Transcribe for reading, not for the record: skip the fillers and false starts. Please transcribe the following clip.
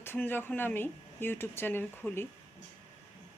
প্রথম যখন আমি ইউটিউব চ্যানেল খুলি,